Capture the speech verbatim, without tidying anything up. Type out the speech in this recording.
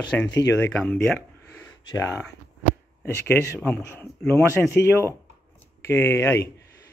Sencillo de cambiar. O sea, es que es, vamos, lo más sencillo que hay.